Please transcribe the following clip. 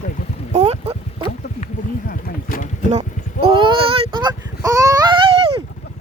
โอ๊ยโอ๊ย เอ้าตะกี้คือบ่มีหากใหม่สิวะ เนาะโอ๊ยโอ๊ยโอ๊ย